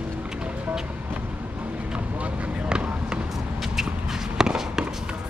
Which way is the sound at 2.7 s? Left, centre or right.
Right.